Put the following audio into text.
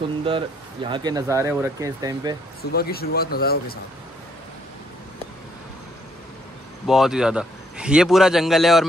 सुंदर यहाँ के नज़ारे हो रखे हैं इस टाइम पे। सुबह की शुरुआत नज़ारों के साथ, बहुत ही ज़्यादा। ये पूरा जंगल है और।